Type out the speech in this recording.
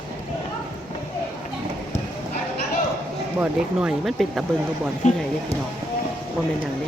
บอนเด็กน้อยมันเป็นตาเบิ่งกว่าบอนผู้ใหญ่เด้พี่น้อง บ่แม่นหยังเด้